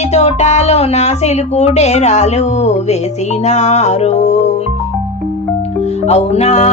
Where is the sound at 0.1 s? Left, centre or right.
Left.